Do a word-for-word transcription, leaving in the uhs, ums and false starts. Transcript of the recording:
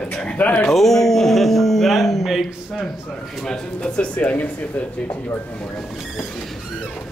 That actually Oh. makes sense. That makes sense, actually. Imagine. Let's just see. I'm gonna see if the J T York Memorial can see it.